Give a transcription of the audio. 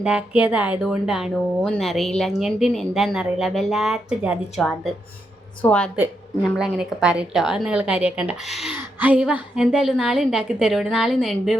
ഉണ്ടാക്കിയതായതുകൊണ്ടാണോ എന്നറിയില്ല, ഞണ്ടിന് എന്താണെന്നറിയില്ല, വല്ലാത്ത ജാതി സ്വാദ് നമ്മളങ്ങനെയൊക്കെ പറയട്ടോ. അത് നിങ്ങൾ കാര്യമാക്കണ്ട. അയ്യവാ, എന്തായാലും നാളെ ഉണ്ടാക്കി തരുമോ? നാളെ ഞണ്ട്.